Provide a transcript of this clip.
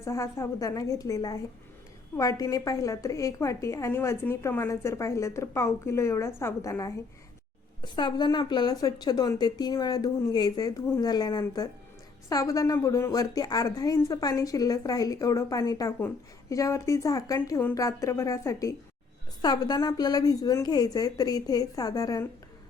हा साबुदाणा घेतलेला आहे. वाटीने पाहिला तर एक वाटी आणि वजनी प्रमाणात जर पाहिलं तर पाव किलो एवढा साबुदाणा आहे. साबुदाणा आपल्याला स्वच्छ 2 ते 3 वेळा धुवून घ्यायचा आहे. धुवून झाल्यानंतर साबुदाणा बुडून वरती अर्धा इंच पाणी शिल्लक राहील एवढं पाणी टाकून त्याच्यावरती झाकण ठेवून रात्रभरासाठी साबुदाणा आपल्याला भिजवून घ्यायचं आहे. तर इथे साधारण